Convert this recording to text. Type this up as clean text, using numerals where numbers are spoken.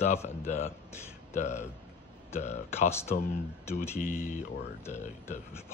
Stuff and the custom duty or the